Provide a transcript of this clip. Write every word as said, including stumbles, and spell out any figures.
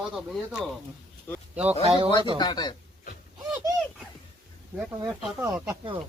તો બને તો એવો ખાય એવો હતો. કાટે. બેઠો બેઠો હતો.